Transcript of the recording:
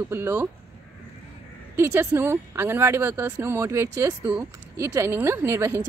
గ్రూపుల్లో టీచర్స్ను, అంగన్వాడీ వర్కర్స్ను మోటివేట్ చేస్తూ ఈ ట్రైనింగ్ను నిర్వహించారు.